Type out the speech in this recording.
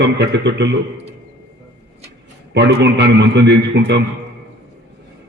కట్టె తొట్టెల్లో పండుకుంటానికి మంచం చేయించుకుంటాం.